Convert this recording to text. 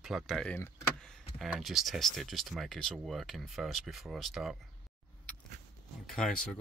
Plug that in and just test it, just to make it all working first before I start. Okay, so I've